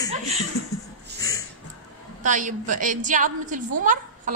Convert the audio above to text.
طيب دي عظمه ال vomer.